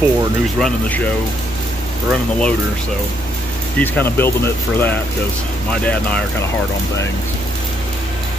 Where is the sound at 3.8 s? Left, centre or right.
Centre.